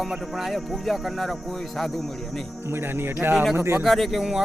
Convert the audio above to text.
માટે, પણ અહીંયા પૂજા કરનારા કોઈ સાધુ મળ્યા નહીં. મળ્યા નહીં એટલે આ મંદિર પગારે કે હું.